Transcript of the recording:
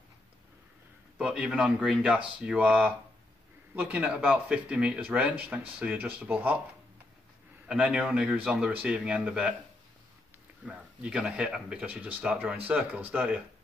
But even on green gas, you are looking at about 50 meters range, thanks to the adjustable hop. And anyone who's on the receiving end of it, you're going to hit them because you just start drawing circles, don't you?